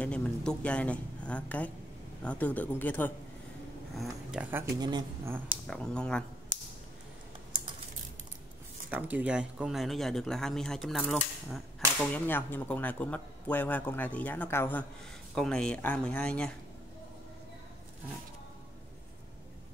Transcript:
Này mình tuốt dây này, đó, cái nó tương tự con kia thôi. Đó, chả khác gì nha anh em. Đó, động ngon lành. Tổng chiều dài con này nó dài được là 22.5 luôn. Đó, hai con giống nhau nhưng mà con này của Maxwell ha, con này thì giá nó cao hơn. Con này A12 nha. Đó.